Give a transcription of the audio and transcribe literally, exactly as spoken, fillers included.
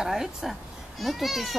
Стараются. Ну, тут еще.